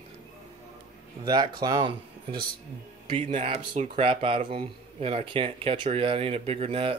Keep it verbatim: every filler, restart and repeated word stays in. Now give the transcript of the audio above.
That clown and just beating the absolute crap out of him, and I can't catch her yet. I need a bigger net.